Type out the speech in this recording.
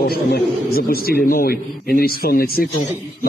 Что мы запустили новый инвестиционный цикл.